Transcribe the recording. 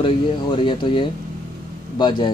रही है तो ये बच जाएगा।